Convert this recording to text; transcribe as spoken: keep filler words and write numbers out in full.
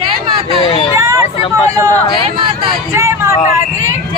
ये बहुत लंबा चल रहा है। जय माता दी। जय माता दी।